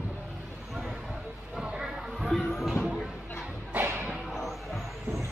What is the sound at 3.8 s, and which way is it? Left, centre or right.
Music, right.